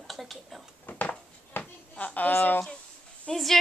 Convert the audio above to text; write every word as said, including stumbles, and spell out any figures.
Click it. Oh. Uh-oh. Is your